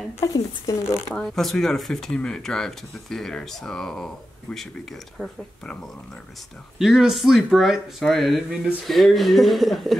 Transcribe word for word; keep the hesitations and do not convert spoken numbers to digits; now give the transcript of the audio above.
I think it's gonna go fine. Plus we got a fifteen minute drive to the theater, so we should be good. Perfect. But I'm a little nervous still. You're gonna sleep, right? Sorry, I didn't mean to scare you.